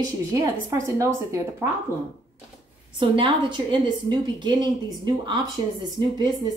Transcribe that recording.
Issues. Yeah, this person knows that they're the problem. So now that you're in this new beginning, these new options, this new business,